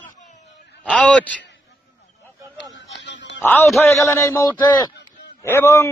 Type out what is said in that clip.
Out, out হয়ে গেলেন এই মুহূর্তে এবং।